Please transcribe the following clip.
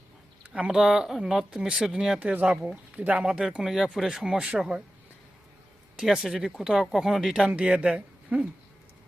আমরা নর্থ মেসিডোনিয়াতে যাব, যদি আমাদের কোনো এয়ারপোর্টে সমস্যা হয়, ঠিক আছে, যদি কোথাও কখনো রিটার্ন দিয়ে দেয়,।